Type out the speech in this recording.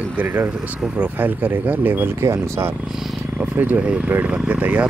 Grader इसको profile करेगा level के अनुसार, और फिर जो है ये बेड बन के तैयार।